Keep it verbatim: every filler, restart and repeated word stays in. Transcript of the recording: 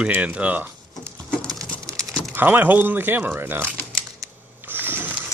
Hand. Uh. How am I holding the camera right now?